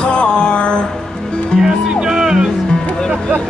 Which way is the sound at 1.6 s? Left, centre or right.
Centre.